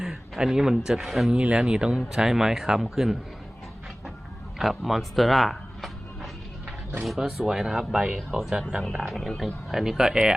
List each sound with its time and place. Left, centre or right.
0.0 s speech: centre
1.3 s speech: centre
4.5 s speech: centre
7.0 s speech: centre
8.8 s speech: centre